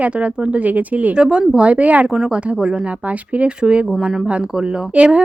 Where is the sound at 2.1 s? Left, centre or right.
Centre.